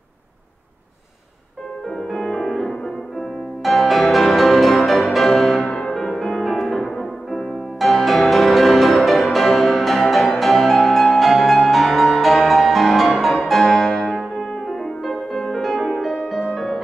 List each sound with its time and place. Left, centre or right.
1.9 s music: centre
5.6 s music: centre
5.9 s music: centre